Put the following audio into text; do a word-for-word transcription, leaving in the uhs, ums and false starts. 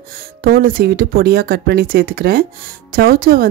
தோலை சீவிட்டு பொடியாக கட் பண்ணி சேர்த்துக்கிறேன். சவுச்சவ்.